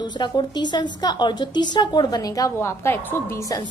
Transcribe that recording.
दूसरा कोण 30 अंश का, और जो तीसरा कोण बनेगा वो आपका 120 अंश।